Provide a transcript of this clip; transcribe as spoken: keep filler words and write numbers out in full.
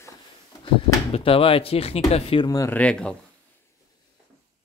Бытовая техника фирмы Regal.